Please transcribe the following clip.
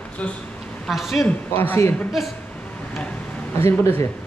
Sus. Asin. Oh, asin. Asin pedes. Asin pedes ya?